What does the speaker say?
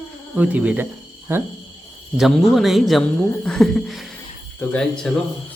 હોતી બેટા, હા, જમવું નહીં જમવું. તો ગાઈસ, ચલો.